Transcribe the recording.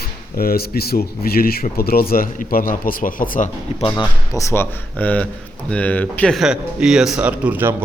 Z PiSu widzieliśmy po drodze i pana posła Hoca, i pana posła Piechę, i jest Artur Dziambor.